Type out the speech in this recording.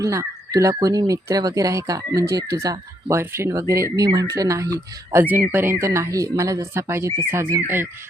ना, तुला कोणी मित्र वगैरे आहे का, म्हणजे तुझा बॉयफ्रेंड वगैरे? मी म्हटलं नाही, अजूनपर्यंत नाही. मला जसा पाहिजे तसा अजून काही.